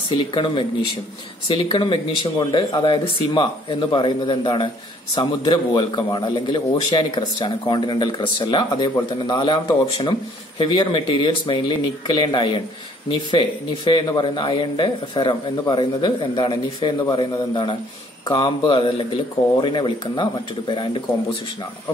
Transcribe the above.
സിലിക്കണും magnesium. സിലിക്കണും magnesium കൊണ്ട്, അതായത് സിമ എന്ന് പറയുന്നത് എന്താണ്? സമുദ്ര ഭൂവൽക്കമാണ്, അല്ലെങ്കിൽ ഓഷ്യാനിക് ക്രസ്റ്റ് ആണ്, കോണ്ടിനെന്റൽ ക്രസ്റ്റ് അല്ല. അതേപോലെ തന്നെ നാലാമത്തെ ഓപ്ഷനും heavier materials mainly nickel and iron. NiFe എന്ന് പറയുന്ന അയണിന്റെ ഫെറം എന്ന് പറയുന്നത് എന്താണ്? നിഫെ എന്ന് പറയുന്നത് എന്താണ്? കാമ്പ്, അതല്ലെങ്കിൽ കോറിനെ വിളിക്കുന്ന മറ്റൊരു പേര്, അതിന്റെ കോമ്പോസിഷൻ ആണ്.